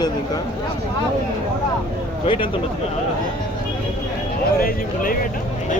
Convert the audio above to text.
ఇంకా వెయిట్ ఎంత ఉండొచ్చు? యావరేజ్ ఇప్పుడు లైవ్ వెయిట్.